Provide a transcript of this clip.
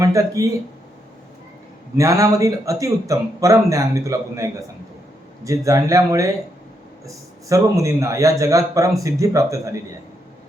म्हणतात की ज्ञानामधील अतिउत्तम परम ज्ञान मी तुला पुन्हा एकदा सांगतो, जे जाणल्यामुळे सर्व मुनींना या जगात परम सिद्धी प्राप्त झालेली आहे.